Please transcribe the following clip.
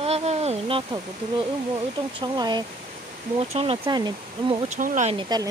Noj thaum kuv tus hluas wb mus ua wb rooj tshoob los, mus ua tshoob los txog, mus ua tshoob los niam tais lawv.